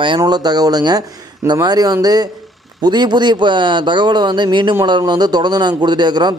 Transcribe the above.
பயனுள்ள தகவலுங்க. இந்த மாதிரி வந்து புதிய புதிய தகவலை வந்து மீண்டும் மலரும் வந்து தொடர்ந்து நாங்கள் கொடுத்துட்டே இருக்கிறோம்.